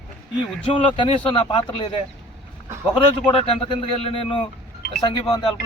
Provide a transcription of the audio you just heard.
ఈ ఉద్యమంలో కనీసం నా పాత్ర లేదే. ఒకరోజు కూడా టెంట్ కిందకి వెళ్ళి నేను సంఘీభావం.